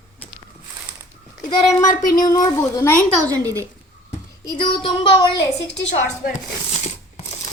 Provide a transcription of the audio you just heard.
ಇದರ MRP ನೀವು ನೋಡ್ಬೋದು, 9000 ಇದೆ. ಇದು ತುಂಬ ಒಳ್ಳೆ 60 ಶಾಟ್ಸ್ ಬರುತ್ತೆ.